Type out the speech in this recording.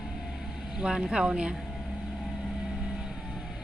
หว่านข้าวเนี่ย